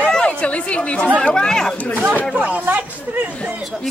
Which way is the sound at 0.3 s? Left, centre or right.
Left.